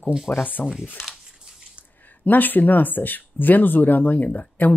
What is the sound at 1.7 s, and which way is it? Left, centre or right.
Speech, left.